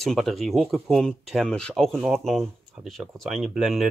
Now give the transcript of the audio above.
Batterie hochgepumpt, thermisch auch in Ordnung, hatte ich ja kurz eingeblendet.